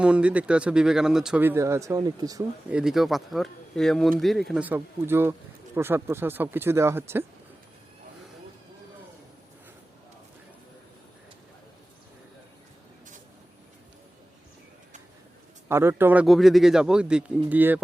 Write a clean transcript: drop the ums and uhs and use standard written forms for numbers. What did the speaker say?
মন্দির দেখতে পাচ্ছ, বিবেকানন্দের ছবি দেওয়া আছে, অনেক কিছু। এদিকেও পাথর, এই মন্দির, এখানে সব পুজো প্রসাদ প্রসাদ সব কিছু দেওয়া হচ্ছে। আরও একটু আমরা গভীরের দিকে যাব, গিয়ে।